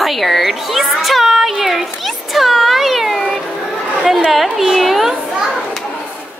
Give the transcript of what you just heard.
Tired. He's tired. He's tired. I love you.